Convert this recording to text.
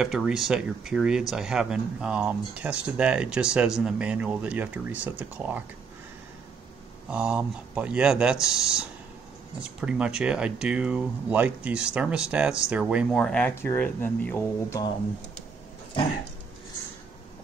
Have to reset your periods. I haven't tested that. It just says in the manual that you have to reset the clock. But yeah, that's pretty much it. I do like these thermostats. They're way more accurate than the old